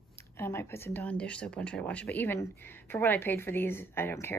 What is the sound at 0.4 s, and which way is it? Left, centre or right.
Speech, centre.